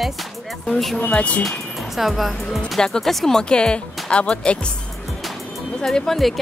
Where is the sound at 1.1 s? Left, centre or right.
Left.